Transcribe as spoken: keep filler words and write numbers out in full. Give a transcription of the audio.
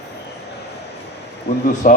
ಒಂದು.